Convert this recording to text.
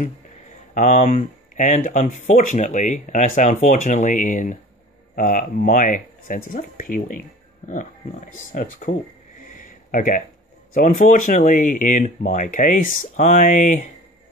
And unfortunately, and I say unfortunately in my sense, is that a P-Wing? Oh, nice. That's cool. Okay, so unfortunately, in my case, I